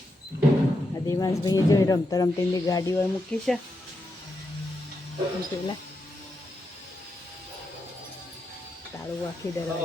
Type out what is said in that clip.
આ દેવાંશભાઈએ જો રમતા રમતા એમની ગાડી હોય મૂકી છે. અને પેલા તાળું આખી દરવાજા.